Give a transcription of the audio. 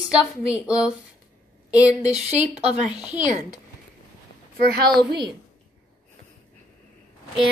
Stuffed meatloaf in the shape of a hand for Halloween.